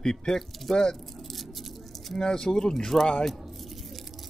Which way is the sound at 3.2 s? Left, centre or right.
Centre.